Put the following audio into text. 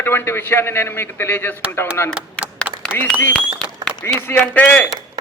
విషయాన్ని నేను మీకు తెలియజేసుకుంటా ఉన్నాను. బీసీ అంటే